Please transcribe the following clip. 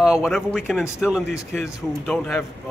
Whatever we can instill in these kids who don't have